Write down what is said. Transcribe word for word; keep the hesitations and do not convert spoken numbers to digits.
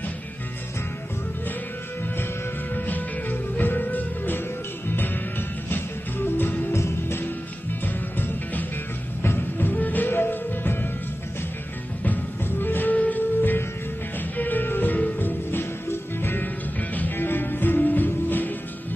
(no speech)